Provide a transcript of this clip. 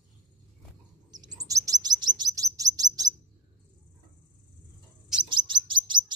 (no speech)